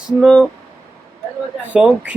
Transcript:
Krishna.